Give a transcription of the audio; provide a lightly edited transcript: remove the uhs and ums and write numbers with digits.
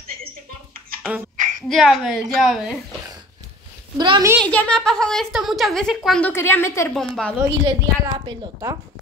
Este corto. Ya ves, ya ves. Bro, a mí ya me ha pasado esto muchas veces cuando quería meter bombado y le di a la pelota.